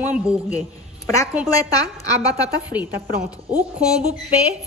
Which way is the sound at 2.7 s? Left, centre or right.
Centre.